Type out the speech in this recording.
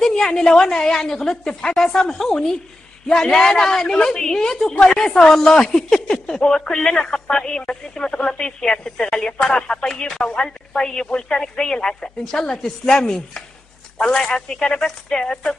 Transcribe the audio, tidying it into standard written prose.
يعني لو أنا يعني غلطت في حاجة سامحوني، يعني أنا لا، لا، ما تغلطيش. نيته كويسة والله. هو كلنا خطائين، بس انت ما تغلطيش يا ست غالية، صراحة طيبة وقلبك طيب ولسانك زي العسل. ان شاء الله تسلمي. الله يعافيك. أنا بس.